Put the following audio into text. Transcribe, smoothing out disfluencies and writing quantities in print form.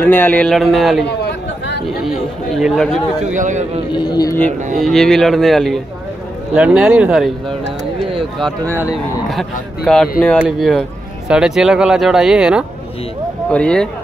लड़ने वाली है, लड़ने वाली, ये लड़ने, ये भी लड़ने वाली है, लड़ने वाली है सारी, लड़ने वाली भी है, काटने वाली भी है, काटने वाली भी है। 6.5 लाख वाला जोड़ा ये है ना जी। और ये?